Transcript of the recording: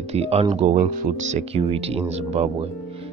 The ongoing food security in Zimbabwe.